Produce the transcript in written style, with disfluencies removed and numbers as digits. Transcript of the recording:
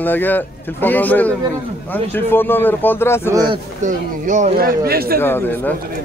Telefon nomeri qoldirasizmi? Yo'q, yo'q. Yo'q deylar.